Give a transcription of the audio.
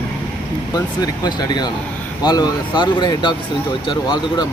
Months request అడిగినాను. వాళ్ళు సార్లు కూడా హెడ్ ఆఫీస్ నుంచి వచ్చారు. వాళ్ళు కూడా.